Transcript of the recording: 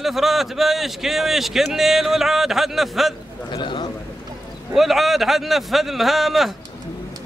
الفرات بيشكي ويشكي النيل، والعاد حد نفذ، والعاد حد نفذ مهامه.